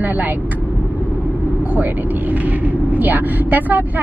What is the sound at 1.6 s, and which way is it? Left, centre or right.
A woman's voice, right.